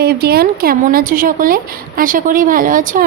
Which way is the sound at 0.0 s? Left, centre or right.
Right.